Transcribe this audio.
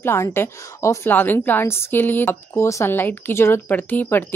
Plant है और flowering plants के लिए आपको सनलाइट की ज़रूरत पड़ती ही पड़ती।